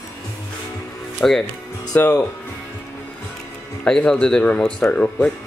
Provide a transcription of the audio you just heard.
Okay, so I guess I'll do the remote start real quick.